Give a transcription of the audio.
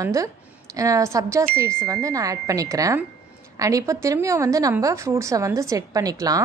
வந்து சப்ஜா சீட்ஸ் வந்து நான் ஆட் பண்ணிக்கிறேன். அண்ட் இப்போ திரும்பியும் வந்து நம்ம ஃப்ரூட்ஸை வந்து செட் பண்ணிக்கலாம்.